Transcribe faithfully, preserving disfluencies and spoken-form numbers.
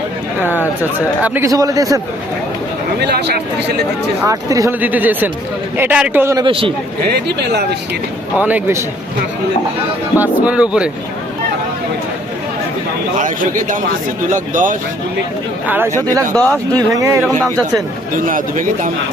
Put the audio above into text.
আচ্ছা আচ্ছা, আপনি কিছু বলে দিয়েছেন? আমি লাস্ট আটত্রিশ হলে দিচ্ছি। আটত্রিশ হলে দিতে চেয়েছেন। এটা আর একটু ওজনে বেশি? এটি মেলা বেশি, এটি অনেক বেশি, পাঁচ মনের উপরে। আড়াইশোকে দাম দিচ্ছি দু লাখ দশ। আড়াইশো দুই লাখ দশ, দুই ভেঙে এরকম দাম চাচ্ছেন? দুই না, দুই ভেঙে দাম।